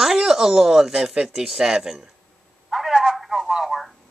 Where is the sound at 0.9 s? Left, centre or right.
Centre.